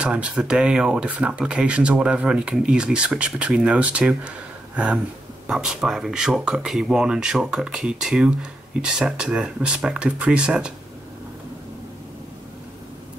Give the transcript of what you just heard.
Times of the day or different applications or whatever, and you can easily switch between those two, perhaps by having shortcut key 1 and shortcut key 2 each set to the respective preset.